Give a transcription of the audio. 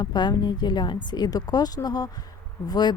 Певній ділянці. І до кожного виду.